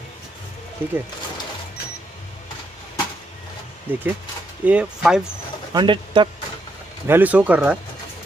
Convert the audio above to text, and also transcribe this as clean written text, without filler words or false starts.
ठीक है। देखिए ये 500 तक वैल्यू शो कर रहा है।